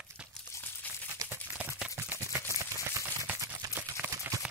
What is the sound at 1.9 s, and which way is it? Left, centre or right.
Typewriter, right.